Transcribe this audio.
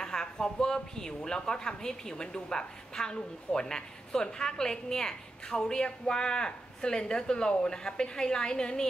นะคะ cover ผิวแล้วก็ทำให้ผิวมันดูแบบพรางรูขุมขนน่ะส่วนภาคเล็กเนี่ยเขาเรียกว่า Slender Glow นะคะ เป็นไฮไลท์เนื้อเนียน